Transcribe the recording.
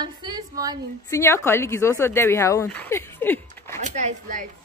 Since morning. Senior colleague is also there with her own. Water is life.